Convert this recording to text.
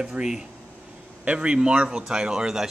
Every Marvel title, or I